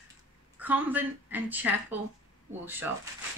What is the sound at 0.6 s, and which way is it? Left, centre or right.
A woman's voice, centre.